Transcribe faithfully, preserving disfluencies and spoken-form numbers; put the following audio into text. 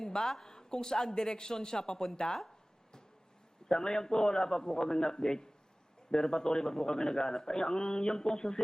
Ba kung saan direksyon siya papunta? Sa ngayon po, wala pa po kami update. Pero patuloy pa po kami naghahanap. Ay, ang yung pong.